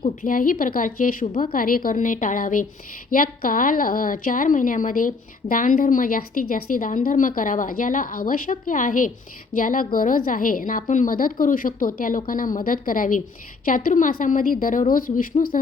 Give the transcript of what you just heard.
कुठल्याही प्रकारचे शुभ कार्य करणे टाळावे. या काल 4 महिन्यामध्ये दानधर्म, जास्तीत जास्ती दानधर्म करावा. ज्याला आवश्यक आहे, ज्याला गरज आहे आणि आपण मदत करू शकतो त्या लोकांना मदत करावी. चातुर्मासामध्ये दररोज विष्णू.